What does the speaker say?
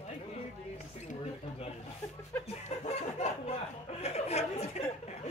Nobody believes a single word that comes out of your mouth. Wow.